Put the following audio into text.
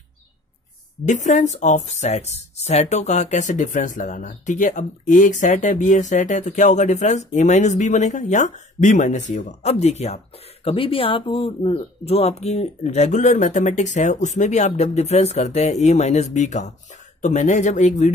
Difference of sets, सेटों का कैसे डिफरेंस लगाना, ठीक है। अब ए एक सेट है, बी एक सेट है, तो क्या होगा डिफरेंस, ए माइनस बी बनेगा या बी माइनस ए होगा। अब देखिए आप कभी भी आप जो आपकी रेगुलर मैथमेटिक्स है उसमें भी आप जब डिफरेंस करते हैं ए माइनस बी का, तो मैंने जब एक वीडियो